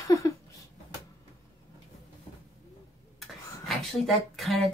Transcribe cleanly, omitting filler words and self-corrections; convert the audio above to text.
Actually, that kind of